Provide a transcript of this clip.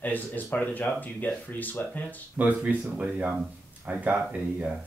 As part of the job, do you get free sweatpants? Most recently, I got a